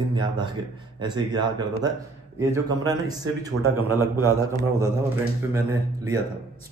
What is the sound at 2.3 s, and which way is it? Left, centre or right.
A man's voice, centre.